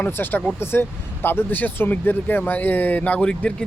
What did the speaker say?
চেষ্টা করতেছে তাদের দেশের শ্রমিকদেরকে, নাগরিকদেরকে।